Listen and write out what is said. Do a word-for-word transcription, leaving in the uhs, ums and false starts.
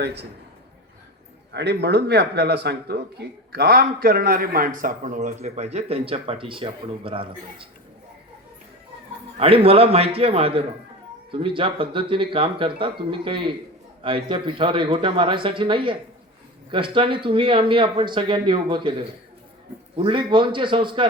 करायची. आणि म्हणून मी आपल्याला सांगतो की काम करणारे माणसं आपण ओळखले पाहिजे, त्यांच्या पाठीशी आपण उभं राहिलं पाहिजे. आणि मला माहिती आहे महादेवराव, तुम्ही ज्या पद्धतीने काम करता, तुम्ही काही आयत्या पिठावर रेघोट्या मारायसाठी नाही आहे. कष्टाने तुम्ही, आम्ही, आपण सगळ्यांनी उभं केलेलं आहे. पुंडलिक भाऊंचे संस्कार.